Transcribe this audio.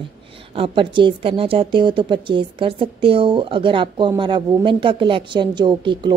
आप परचेज़ करना चाहते हो तो परचेज़ कर सकते हो। अगर आपको हमारा वुमेन का कलेक्शन जो कि।